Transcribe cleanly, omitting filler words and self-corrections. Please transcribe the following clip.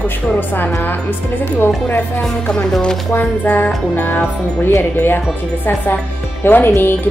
Kushukuru sana msikilizaji wa Uhuru FM, kama ndo kwanza unafungulia redio yako hivi sasa, hewani ni.